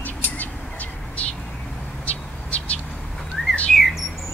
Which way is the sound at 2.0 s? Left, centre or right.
Left.